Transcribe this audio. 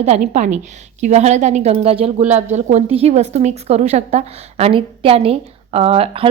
आणि पाणी किंवा हळद आणि गंगाजल, गुलाबजल कोणतीही वस्तू मिक्स करू शकता आणि त्याने.